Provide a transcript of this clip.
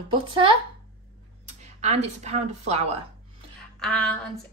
Butter and it's a pound of flour. And